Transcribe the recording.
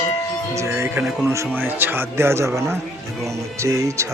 যে এখানে কোনো সময় ছাদ দেওয়া যাবে না এবং যেই ছাদ।